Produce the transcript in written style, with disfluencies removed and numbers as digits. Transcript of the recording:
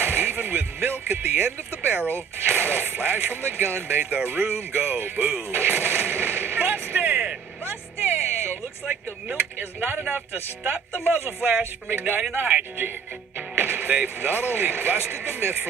Even with milk at the end of the barrel, the flash from the gun made the room go boom. Busted! Busted! So it looks like the milk is not enough to stop the muzzle flash from igniting the hydrogen. They've not only busted the myth from